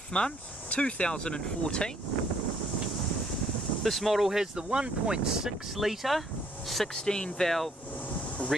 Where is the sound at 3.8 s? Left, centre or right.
Centre.